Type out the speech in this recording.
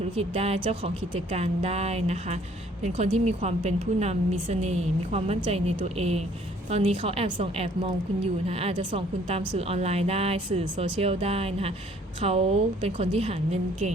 ธุรกิจได้เจ้าของกิจการได้นะคะ เป็นคนที่มีความเป็นผู้นำมีเสน่ห์มีความมั่นใจในตัวเอง ตอนนี้เขาแอบส่องแอบมองคุณอยู่นะอาจจะส่องคุณตามสื่อออนไลน์ได้ สื่อโซเชียลได้นะคะเขาเป็นคนที่หาเงินเก่ง